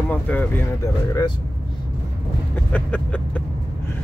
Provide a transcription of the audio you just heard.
¿Cómo te vienes de regreso?